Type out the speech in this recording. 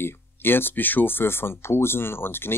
Erzbischöfe von Posen und